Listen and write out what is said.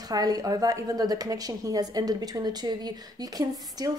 Entirely over, even though the connection he has ended between the two of you, you can still